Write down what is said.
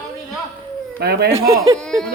ไปเอาไปให้พ่อ